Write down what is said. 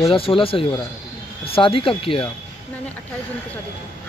2016 से ही हो रहा है। शादी कब की है आप? मैंने 28 जून को शादी की।